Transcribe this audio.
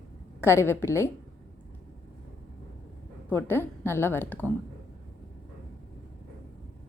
கறிவேப்பிலை போட்டு நல்லா வறுத்துக்கோங்க.